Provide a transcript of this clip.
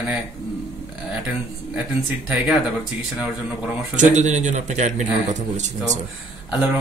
এখানে অ্যাটেন্সিভ থাইকা তারপর চিকিৎসা নেওয়ার জন্য পরামর্শ 14 দিনের জন্য আপনাকে অ্যাডমিট হওয়ার কথা বলেছিলেন স্যার। আল্লাহর।